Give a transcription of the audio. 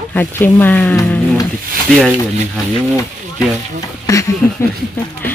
Hạt chứ mà. Tia mình hành nhưng mua tia.